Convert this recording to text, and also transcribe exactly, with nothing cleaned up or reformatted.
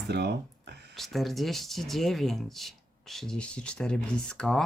Zdro. czterdzieści dziewięć, trzydzieści cztery blisko.